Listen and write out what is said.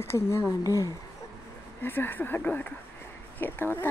Kenyang ada. Aduh, aduh, aduh, aduh. Kayak tahu.